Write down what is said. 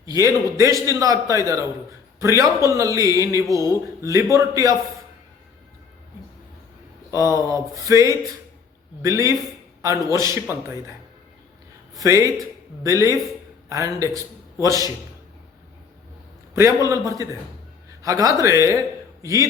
ಏನು ಉದ್ದೇಶದಿಂದ ಆಗ್ತಾ ಇದ್ದಾರೆ ಅವರು? ಪ್ರಿಯಾಂಬಲ್ನಲ್ಲಿ ನೀವು liberty of faith, belief and worship ಅಂತ ಇದೆ. Faith, belief and worship ಪ್ರಿಯಾಂಬಲ್ನಲ್ಲಿ ಬರ್ತಿದೆ. ಹಾಗಾದರೆ ಈ